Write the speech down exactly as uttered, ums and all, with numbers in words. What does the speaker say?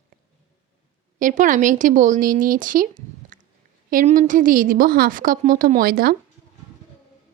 এরপর আমি একটি বোল নিয়ে নিয়েছি, এর মধ্যে দিয়ে দিব হাফ কাপ মতো ময়দা।